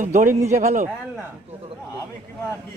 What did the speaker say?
দড়ির নিচে ফেলো।